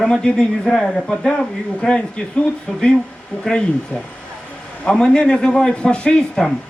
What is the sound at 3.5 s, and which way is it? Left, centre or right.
Speech, left.